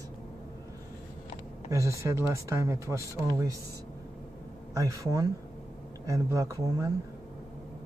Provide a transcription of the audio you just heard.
As I said last time, it was always iPhone and black woman.